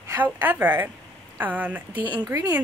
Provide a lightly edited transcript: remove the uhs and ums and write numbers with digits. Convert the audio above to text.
However, the ingredients